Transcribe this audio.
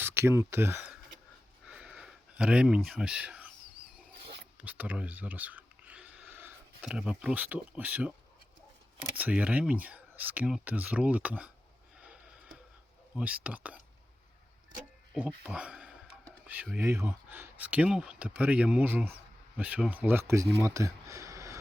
Скинути ремінь. Ось постараюсь зараз. Треба просто ось цей ремінь скинути з ролика. Ось так. Опа. Все, я його скинув. Тепер я можу ось легко знімати.